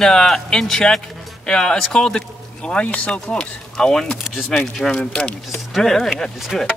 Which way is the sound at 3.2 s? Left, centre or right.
Centre.